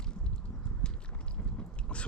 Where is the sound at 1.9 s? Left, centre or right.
Left.